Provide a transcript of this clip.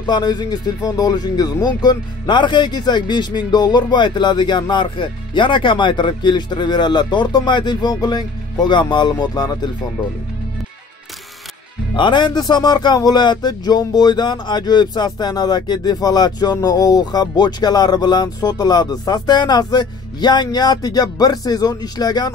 O'zingiz telefonda olishingiz mumkin. Narxiga kelsak, 5000 dollar bu aytiladigan narxi. Yana kamaytirib kelishtirib beradilar. Tortinmay telefon qiling, qolgan ma'lumotlarni telefonda oling. Ana endi Samarqand viloyati Jomboydan ajoyib состояние dagi дефолационный ОВХ bochkalari bilan sotiladi. Состояние si yangi, atiga bir sezon ishlagan.